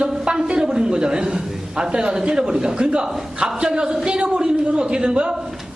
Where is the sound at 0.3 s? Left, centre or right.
Right.